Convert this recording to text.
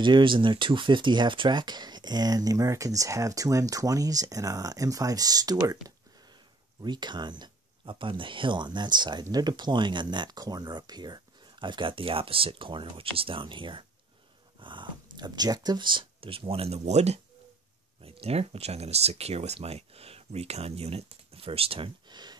Grenadiers in their 250 half track, and the Americans have two M20s and a M5 Stuart Recon up on the hill on that side, and they're deploying on that corner up here. I've got the opposite corner, which is down here. Objectives, there's one in the wood right there, which I'm going to secure with my recon unit the first turn.